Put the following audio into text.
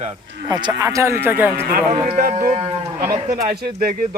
আচ্ছা, 18 litre guarantee দেবো আমরা। 18 লিটার দুধ আমার থেকে এসে দেখে।